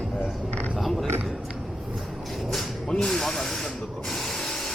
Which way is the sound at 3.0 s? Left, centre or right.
Centre.